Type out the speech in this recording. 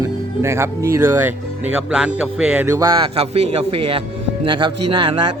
นะครับนี่เลยนะครับร้านกาแฟหรือว่าคาเฟ่กาแฟนะครับที่น่ารัก